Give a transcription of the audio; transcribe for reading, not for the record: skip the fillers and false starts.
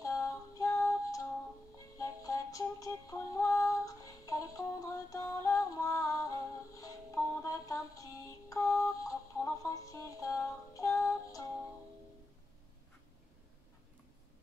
Dort bientôt. La tête d'une petite poule noire qu'allait pondre dans l'armoire. Pondait un petit coco pour l'enfant s'il dort bientôt.